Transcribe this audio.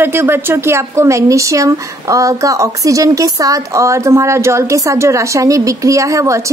करती हूँ बच्चों कि आपको मैग्नीशियम का ऑक्सीजन के साथ और तुम्हारा जल के साथ जो रासायनिक विक्रिया है वो अच्छे।